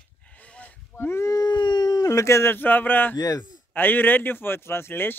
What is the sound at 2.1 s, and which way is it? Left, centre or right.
Speech, left.